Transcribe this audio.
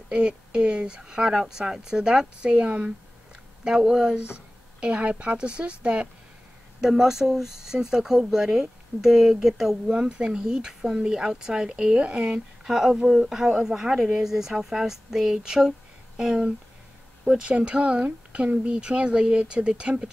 It is hot outside. So that was a hypothesis that the mussels, since they're cold-blooded, they get the warmth and heat from the outside air, and however hot it is, is how fast they chirp, and which in turn can be translated to the temperature.